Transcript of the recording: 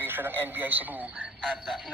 Ng NBI Cebu at